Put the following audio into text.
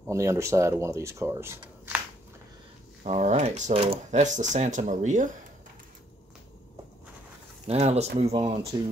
On the underside of one of these cars. All right, so that's the Santa Maria. Now let's move on to